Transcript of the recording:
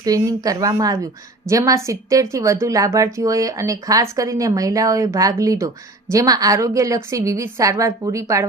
Screening કરવામાં આવ્યું, જેમાં 70થી વધુ લાભાર્થીઓએ અને ખાસ કરીને મહિલાઓએ ભાગ લીધો, જેમાં આરોગ્યલક્ષી વિવિધ સારવાર પૂરી પાડવામાં.